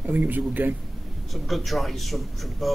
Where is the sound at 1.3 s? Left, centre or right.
Centre.